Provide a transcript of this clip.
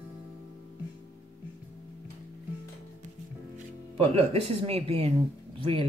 But look, this is me being real.